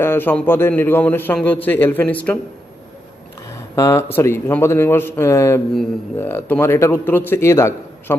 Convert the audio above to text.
সম্পদের নির্গমনের সঙ্গে হচ্ছে এলফিনস্টোন, সরি সম্পদের নির্গমন তোমার এটার উত্তর হচ্ছে এ দাগ।